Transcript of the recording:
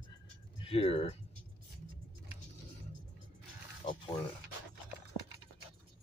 Here, I'll point it.